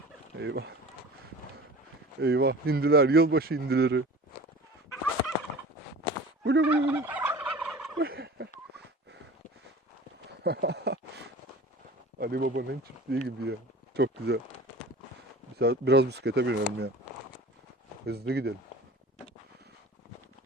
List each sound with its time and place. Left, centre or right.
0.3 s speech: right
2.2 s speech: right
6.4 s gobble: right
6.7 s fowl: centre
7.9 s a sound: right
10.4 s a sound: right
12.2 s speech: right
15.5 s speech: right
18.0 s speech: right